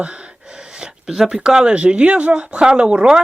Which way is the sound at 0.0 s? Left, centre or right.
Right.